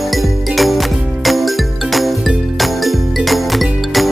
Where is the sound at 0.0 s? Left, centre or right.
Centre.